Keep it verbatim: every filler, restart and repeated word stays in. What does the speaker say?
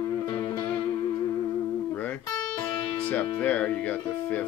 Right? Except there you got the fifth.